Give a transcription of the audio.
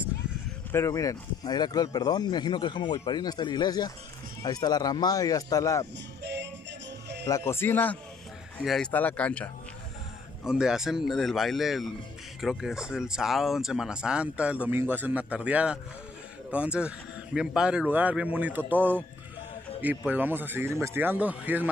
Pero miren, ahí la Cruz del Perdón, me imagino que es como Guayparina, está la iglesia, ahí está la ramada, ahí está la cocina y ahí está la cancha, donde hacen el baile, creo que es el sábado en Semana Santa, el domingo hacen una tardeada. Entonces, bien padre el lugar, bien bonito todo. Y pues vamos a seguir investigando. Y es más,